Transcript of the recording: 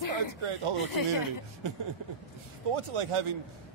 That's great, the whole little community. But what's it like having